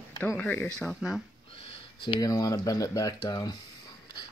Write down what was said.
Don't hurt yourself now. So you're going to want to bend it back down.